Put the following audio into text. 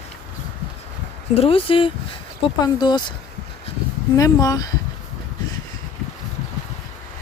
Друзі, попандос нема.